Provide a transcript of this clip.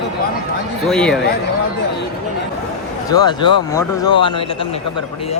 જોઈએ હવે. જો જો મોઢું જોવાનું એટલે તમને ખબર પડી જાય.